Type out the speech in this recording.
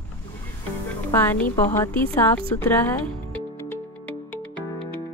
पानी बहुत ही साफ सुथरा है।